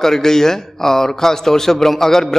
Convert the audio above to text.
कर गई है। और ख़ास तौर से अगर।